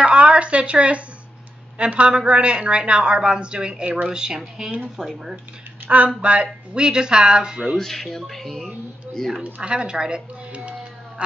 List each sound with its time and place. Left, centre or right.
0.0 s a sound: right
1.8 s speech: right
5.9 s speech: right
7.7 s speech: centre
9.4 s speech: centre
11.2 s a sound: right